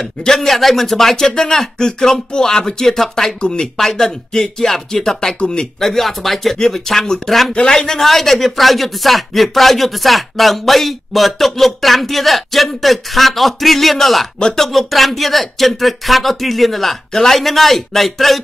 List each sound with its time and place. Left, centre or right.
0.2 s speech: centre
5.4 s speech: left
5.8 s speech: centre